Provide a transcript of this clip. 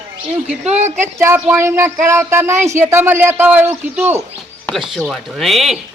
એમ કીધું કે ચા પાણી ના કરાવતા નહીં, શેતામાં લેતા હોય એવું કીધું. કશો વાંધો નહીં.